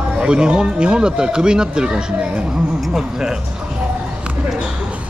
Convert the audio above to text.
これ日本だったらクビになってるかもしれないね。そうですね。